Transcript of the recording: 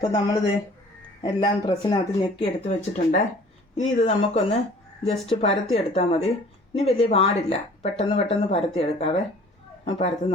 അപ്പോൾ നമ്മളിത് എല്ലാം പ്രസ്സിനകത്ത് ഞെക്കി എടുത്ത് വെച്ചിട്ടുണ്ട്. ഇനി ഇത് നമുക്കൊന്ന് ജസ്റ്റ് പരത്തിയെടുത്താൽ മതി. ഇനി വലിയ പാടില്ല, പെട്ടെന്ന് പെട്ടെന്ന് പരത്തിയെടുക്കാവേ. പരത്തുന്ന.